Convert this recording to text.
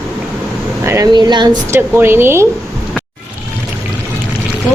আর আমি লাঞ্চটা করে নিই।